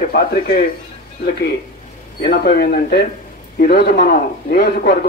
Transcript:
పాత్రికేయులకి విన్నపం ఏంటంటే, ఈరోజు మనం నియోజకవర్గం.